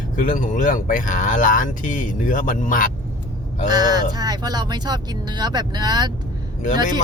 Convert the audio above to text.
คือเรื่องของเรื่องไปหาร้านที่เนื้อมันหมัก เออ ใช่ เพราะเราไม่ชอบกินเนื้อแบบเนื้อ เนื้อไม่ ที่